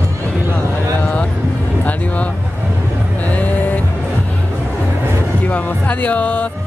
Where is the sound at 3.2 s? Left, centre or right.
Left.